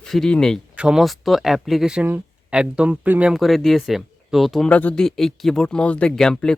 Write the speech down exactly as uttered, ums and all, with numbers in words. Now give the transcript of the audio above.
Free নেই, সমস্ত application একদম প্রিমিয়াম করে দিয়েছে। তো তোমরা যদি এই কিবোর্ড মাউস দিয়ে গেম প্লে।